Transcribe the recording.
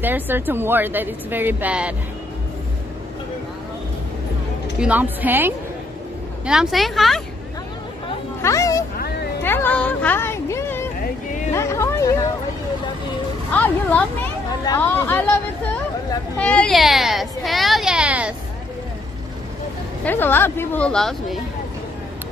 There's certain word that it's very bad. You know what I'm saying? You know what I'm saying? Hi. Hi. Hello. Hi. Good. How are you? How are you? Love you. Oh, you love me? Oh, I love you too. I love you. Hell yes. Hell yes. There's a lot of people who love me.